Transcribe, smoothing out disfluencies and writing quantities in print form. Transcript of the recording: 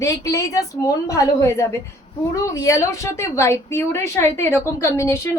দেখলেই জাস্ট মন ভালো হয়ে যাবে। পুরো ইয়েলোর সাথে হোয়াইট, পিওরের শাড়িতে এরকম কম্বিনেশন।